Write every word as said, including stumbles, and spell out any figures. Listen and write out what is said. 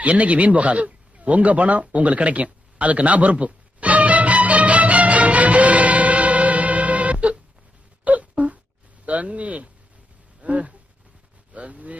என்னைக்கு வீண் போகாது. உங்க பணம் உங்களுக்கு கிடைக்கும், அதுக்கு நான் பொறுப்பு. தண்ணி தண்ணி.